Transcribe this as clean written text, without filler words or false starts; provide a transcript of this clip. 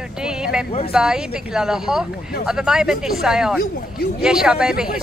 יהודים הם באים בגלל החוק, אבל מה עם הניסיון? יש הרבה.